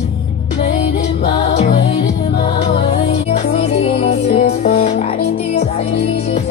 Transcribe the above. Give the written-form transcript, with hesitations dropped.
Made it my way, my way. Cruising in my 6'4", riding through your city.